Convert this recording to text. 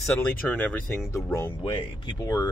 Suddenly turn everything the wrong way. People were